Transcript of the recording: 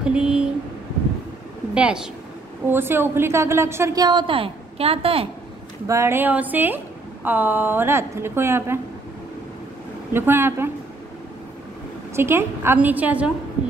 ओखली डैश। ओ से ओखली का अगला अक्षर क्या होता है? क्या आता है? बड़े ओ से औरत। लिखो यहाँ पे, लिखो यहाँ पे, ठीक है। अब नीचे आ जाओ।